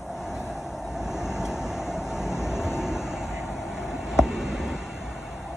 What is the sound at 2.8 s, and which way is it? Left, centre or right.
Vehicle, centre.